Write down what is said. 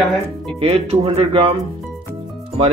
है। Here 200 ग्राम हमारे।